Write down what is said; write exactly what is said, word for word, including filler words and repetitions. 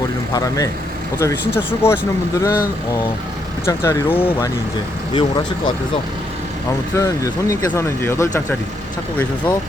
버리는 바람에 어차피 신차 출고하시는 분들은 어, 열 장짜리로 많이 이제 이용을 하실 것 같아서 아무튼 이제 손님께서는 이제 여덟 장짜리 찾고 계셔서.